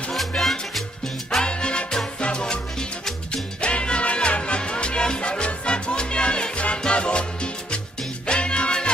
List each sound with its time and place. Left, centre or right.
0.4 s music: centre
1.4 s music: left
3.6 s music: left
8.3 s music: left